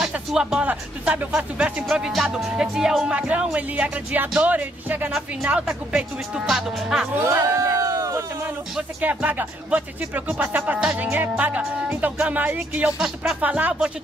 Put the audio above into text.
Essa sua bola, tu sabe, eu faço verso improvisado. Esse é o Magrão, ele é gladiador. Ele chega na final, tá com o peito estufado. Ah, você, mano, você quer vaga. Você se preocupa se a passagem é paga. Então calma aí que eu faço pra falar. Vou chutar.